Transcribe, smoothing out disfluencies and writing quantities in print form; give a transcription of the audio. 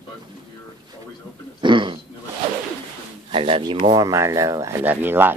But we are always open if there's new information. I love you more, Milo. I love you a lot.